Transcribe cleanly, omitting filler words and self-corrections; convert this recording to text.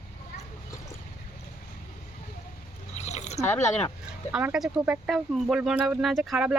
খারাপ লাগে না। আমার কাছে খুব একটা বলবো না যে খারাপ।